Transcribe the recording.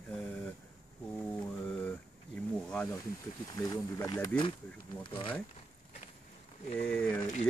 Où il mourra dans une petite maison du bas de la ville, que je vous montrerai. Et il